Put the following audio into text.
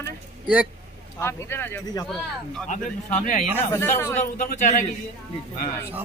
एक आप इधर आ जाओ, आप सामने आइए ना, उधर उधर उधर को चेहरा कीजिए। हाँ।